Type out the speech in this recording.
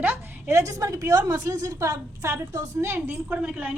ఇది వచ్చేసి మనకి pure muslin silk fabric తో వస్తుంది. అండ్ దీనికి కూడా మనకి లైనింగ్.